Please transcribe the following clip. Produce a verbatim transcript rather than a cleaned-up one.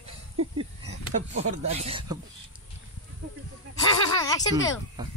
پردہ۔ ايڪشن ڪيو.